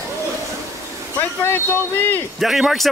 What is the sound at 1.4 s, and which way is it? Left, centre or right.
Speech, left.